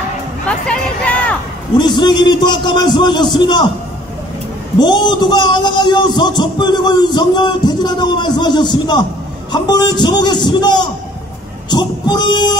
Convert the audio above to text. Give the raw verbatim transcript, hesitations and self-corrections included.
박살내자! 우리 선생님이 또 아까 말씀하셨습니다. 모두가 하나가 되어서 촛불 들고 윤석열 퇴진하자고 말씀하셨습니다. 한번 외쳐보겠습니다. 촛불을.